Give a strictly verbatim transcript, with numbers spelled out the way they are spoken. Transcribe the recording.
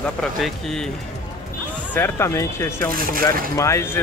Dá pra ver que certamente esse é um dos lugares mais